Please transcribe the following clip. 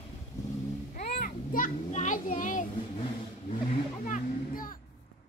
I got duck, Daddy. I got duck.